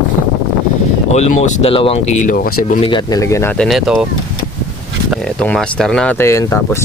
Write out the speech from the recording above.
Almost 2 kilo kasi bumigat, nilagyan natin ito. Itong master natin, tapos.